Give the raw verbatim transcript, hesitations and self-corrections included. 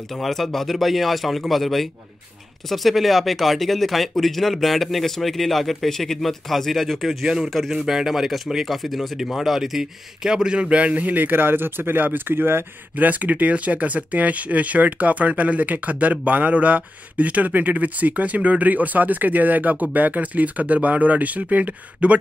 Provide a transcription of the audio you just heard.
तो हमारे साथ बहादुर भाई हैं आज। अस्सलाम वालेकुम बहादुर भाई। तो सबसे पहले आप एक आर्टिकल दिखाएं, ओरिजिनल ब्रांड अपने कस्टमर के लिए लाकर पेशे खिदमत हाजिर है, जो कि जिया नूर का ओरिजिनल ब्रांड है। हमारे कस्टमर की काफ़ी दिनों से डिमांड आ रही थी कि आप ओरिजिनल ब्रांड नहीं लेकर आ रहे। तो सबसे पहले आप इसकी जो है ड्रेस की डिटेल्स चेक कर सकते हैं। शर्ट का फ्रंट पैनल देखें, खद्दर बाना डोरा, digital printed with sequence embroidery, और साथ इसके दिया जाएगा आपको back and sleeves खद्दर बाना डोरा डिजिटल प्रिंट। दुपट्टा।